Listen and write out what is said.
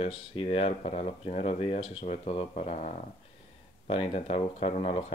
Es ideal para los primeros días y sobre todo para intentar buscar un alojamiento.